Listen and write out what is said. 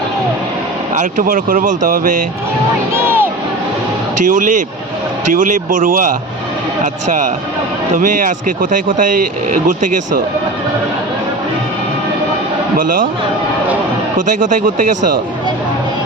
আর একটু বড় করে বলতে হবে। Tulip, tulip Barua. আচ্ছা, তুমি আজকে কোথায় কোথায় ঘুরতে গেছো বলো? কোথায় কোথায় ঘুরতে গেছো?